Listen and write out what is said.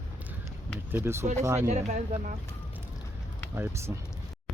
Mektebi Böyle şeylere Sultaniye. benzemem. Ayıpsın.